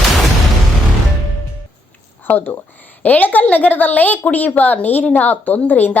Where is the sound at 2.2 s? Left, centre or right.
Left.